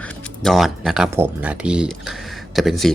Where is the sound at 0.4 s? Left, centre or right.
Centre.